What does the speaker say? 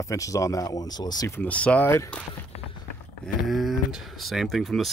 Inches on that one. So let's see from the side, and same thing from the